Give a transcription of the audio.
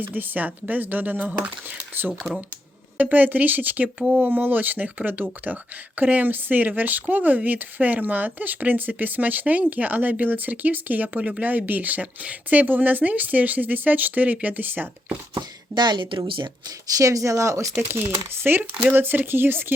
60 без доданого цукру. Тепер трішечки по молочних продуктах. Крем, сир вершковий від Ферма теж, в принципі, смачненький, але білоцерківський я полюбляю більше. Цей був на знижці 64,50. Далі, друзі, ще взяла ось такий сир білоцерківський.